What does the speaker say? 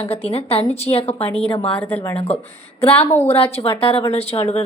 சங்கத்தினர் தன்னிச்சையாக பணியிட மாறுதல் வழங்கும் கிராம ஊராட்சி வட்டார வளர்ச்சி அலுவலர்.